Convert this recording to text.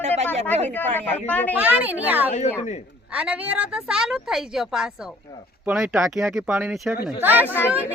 પાણી નહીં આવ્યું અને વેરો તો ચાલુ થઈ ગયો પાછો. પણ અહીં ટાંકી હાંકી પાણીની છે કે નહીં? કશું.